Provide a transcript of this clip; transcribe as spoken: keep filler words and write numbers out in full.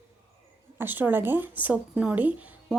ಅಷ್ಟರೊಳಗೆ ಸೊಪ್ಪು ನೋಡಿ.